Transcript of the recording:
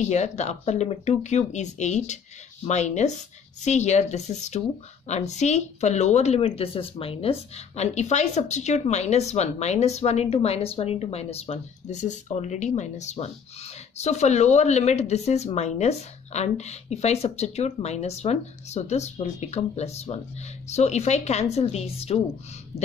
Here the upper limit 2 cube is 8 minus, see here this is 2, and see for lower limit this is minus, and if I substitute minus 1, minus 1 into minus 1 into minus 1, this is already minus 1. So for lower limit this is minus, and if I substitute minus 1, so this will become plus 1. So if I cancel these two,